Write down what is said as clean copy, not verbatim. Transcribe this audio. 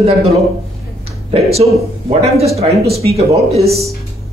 That the law? Right? So what I'm just trying to speak about is